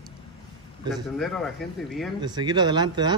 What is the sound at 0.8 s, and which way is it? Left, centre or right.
A man's voice, centre.